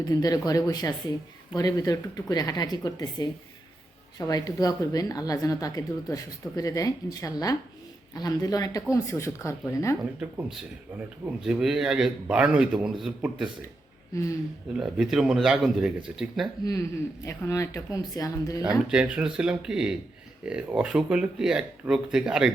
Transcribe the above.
দিন ধরে ঘরে বসে আছে, ঘরের ভিতরে টুকটুক করে হাঁটাহাঁটি করতেছে। সবাই একটু দোয়া করবেন, আল্লাহ যেন তাকে দ্রুত সুস্থ করে দেয় ইনশাল্লাহ। আলহামদুলিল্লাহ অনেকটা কমছে ওষুধ খাওয়ার পরে, না? অনেকটা কমছে, অনেকটা কমছে। আগে বার্ন হইতো, মনে হচ্ছে পড়তেছে, ভিতরে মনে হচ্ছে আগুন ধরে গেছে, ঠিক না? হুম হুম এখন অনেকটা কমছে আলহামদুলিল্লাহ। আমি টেনশনে ছিলাম কি, অসুখ হলো কি এক রোগ থেকে আরেক।